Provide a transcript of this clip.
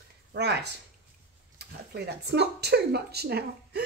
Right, hopefully that's not too much now.